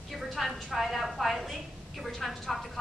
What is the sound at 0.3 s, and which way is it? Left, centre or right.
A woman's voice, centre.